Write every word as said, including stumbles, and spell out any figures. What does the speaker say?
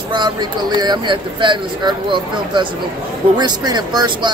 Roderick O'Leary. I'm here at the fabulous Urbanworld Film Festival, where we're screening First Wives.